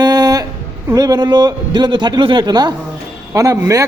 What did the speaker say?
লইবেন হলো দিলেন তো 30 লইছেন একটা না? মানে।